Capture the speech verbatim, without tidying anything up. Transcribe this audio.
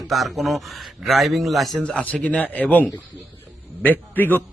তার কোনো driving licence আছে কিনা এবং ব্যক্তিগত।